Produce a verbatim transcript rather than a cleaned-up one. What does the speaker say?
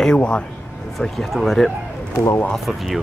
Awa. It's like you have to let it blow off of you.